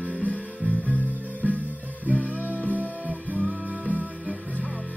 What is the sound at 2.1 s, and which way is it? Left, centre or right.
Music, right.